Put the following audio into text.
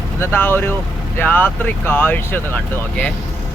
ഇന്നത്തെ ആ ഒരു രാത്രി കാഴ്ച ഒന്ന് കണ്ടു നോക്കിയേ.